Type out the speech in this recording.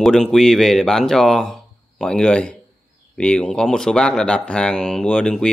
Mua đương quy về để bán cho mọi người, vì cũng có một số bác là đặt hàng mua đương quy.